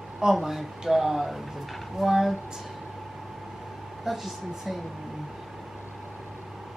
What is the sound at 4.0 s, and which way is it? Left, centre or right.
Speech, centre.